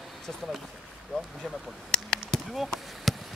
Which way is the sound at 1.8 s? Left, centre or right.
Centre.